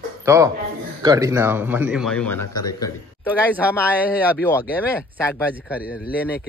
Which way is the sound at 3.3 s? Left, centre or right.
Centre.